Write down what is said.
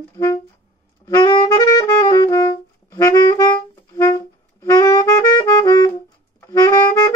(no speech)